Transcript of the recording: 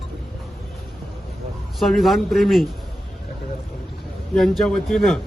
संविधानप्रेमी यांच्या वतीनं.